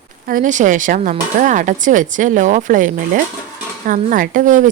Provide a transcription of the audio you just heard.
അതിനുശേഷം നമുക്ക് അടച്ച് വെച്ച് ലോ ഫ്ലെയിമിൽ നന്നായിട്ട്.